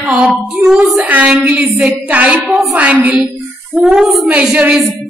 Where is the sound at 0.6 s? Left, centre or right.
Centre.